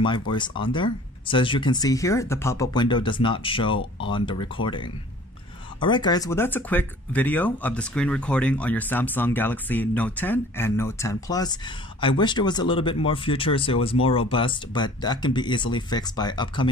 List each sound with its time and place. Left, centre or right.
0.3 s speech: centre